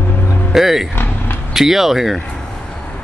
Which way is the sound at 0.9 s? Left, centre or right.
Left.